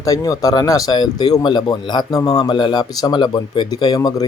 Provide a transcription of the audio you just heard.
Nyo, tara na sa LTO Malabon. Lahat ng mga malalapit sa Malabon, pwede kayo mag